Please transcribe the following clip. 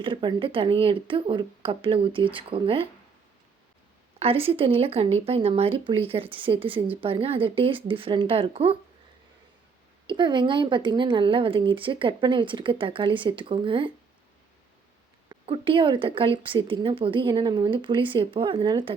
Filter பண்ணிட்டு தனியாக எடுத்து ஒரு கப்பில் ஊற்றி வச்சுக்கோங்க. அரிசி தண்ணியில் கண்டிப்பாக இந்த மாதிரி புளி கரைச்சி சேர்த்து செஞ்சு பாருங்கள், அது டேஸ்ட் டிஃப்ரெண்ட்டாக இருக்கும். இப்போ வெங்காயம் பார்த்திங்கன்னா நல்லா வதங்கிடுச்சு. கட் பண்ணி வச்சுருக்க தக்காளி சேர்த்துக்கோங்க. குட்டியாக ஒரு தக்காளி சேர்த்திங்கன்னா போதும், ஏன்னா நம்ம வந்து புளி சேர்ப்போம், அதனால்.